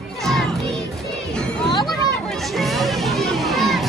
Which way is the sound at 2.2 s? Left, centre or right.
Centre.